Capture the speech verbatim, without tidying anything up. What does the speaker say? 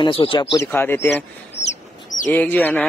मैंने सोचा आपको दिखा देते हैं। एक जो है ना।